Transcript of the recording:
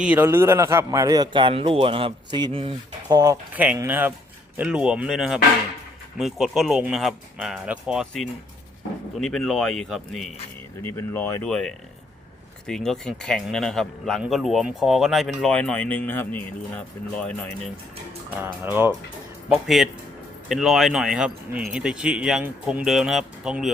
ที่เราลื้อแล้วนะครับ มาด้วยอาการรั่วนะครับ ซีลคอแข็งนะครับ และหลวมด้วยนะครับนี่มือกดก็ลงนะครับ แล้วคอซีล ตัวนี้เป็นรอยอีกครับ นี่ตัวนี้เป็นรอยด้วย ซีลก็แข็งๆนะครับ หลังก็หลวมคอก็น่าเป็นรอยหน่อยนึงนะครับ นี่ดูนะครับเป็นรอยหน่อยนึง แล้วก็บล็อกเพจเป็นรอยหน่อยครับ นี่ฮิตาชิยังคงเดิมนะครับทองเหลือง